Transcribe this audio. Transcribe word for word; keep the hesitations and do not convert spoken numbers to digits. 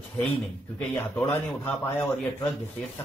है ही नहीं, क्योंकि ये हथौड़ा नहीं उठा पाया और ये ट्रक घसीट।